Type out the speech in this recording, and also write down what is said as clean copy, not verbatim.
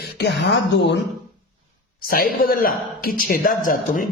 की हा 2 साईड बदलला की छेदात जातो, म्हणजे.